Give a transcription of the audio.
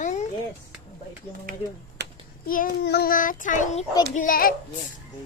Yes, mabait yung mga yun. Yan, mga tiny piglets. Yes.